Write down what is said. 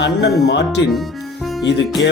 அண்ணன் மார்ட்டின் இது.